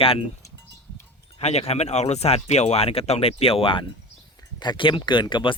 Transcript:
กัน ถ้าอยากให้มันออกรสชาติเปรี้ยวหวานก็ต้องได้เปรี้ยวหวาน ถ้าเค็มเกินก็บ่